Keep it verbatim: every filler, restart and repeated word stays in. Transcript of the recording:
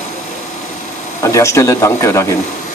An der Stelle danke dahin.